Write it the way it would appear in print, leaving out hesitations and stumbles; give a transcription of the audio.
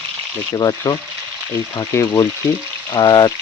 দেখতে পাচ্ছ, এই ফাঁকে বলছি। আর।